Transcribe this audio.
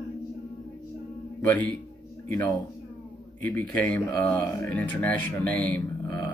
But he, you know, he became an international name.